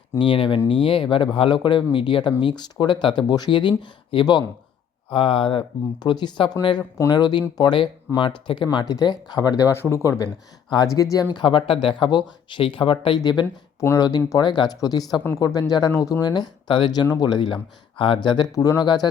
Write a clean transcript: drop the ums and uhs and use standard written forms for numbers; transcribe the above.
নিয়ে নেবেন। নিয়ে এবারে ভালো করে মিডিয়াটা মিক্সড করে তাতে বসিয়ে দিন এবং প্রতিস্থাপনের 15 দিন পরে মাঠ থেকে মাটিতে খাবার দেওয়া শুরু করবেন। আজকের যে আমি খাবারটা দেখাবো সেই খাবারটাই দেবেন। 15 দিন পরে গাছ প্রতিস্থাপন করবেন যারা নতুন এনে তাদের জন্য বলে দিলাম। আর যাদের পুরনো গাছ।